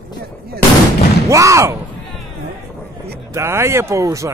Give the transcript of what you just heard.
Nie, nie. Wow! Daje po uszach.